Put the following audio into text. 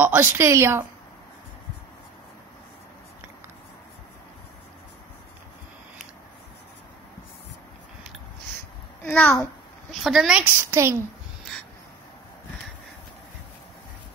Australia. Now, for the next thing.